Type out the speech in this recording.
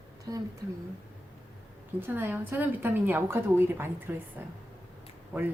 천연 비타민 괜찮아요. 천연 비타민이 아보카도 오일에 많이 들어있어요. 원래.